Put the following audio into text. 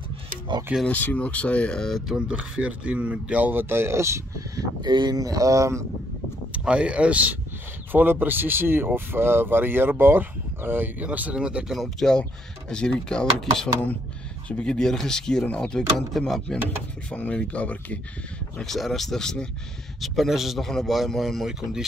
Okay, julle sien ook sy 2014 model wat hy is. En hy is volle presisie of varieerbaar. Die enigste ding wat ek kan optel is hierdie covertjies van hom so 'n bietjie deurgeskuur aan albei kante, maar ek meen vervang net die covertjie. Niks ernstigs nie. Spinners is nog in 'n baie mooi mooi kondisie.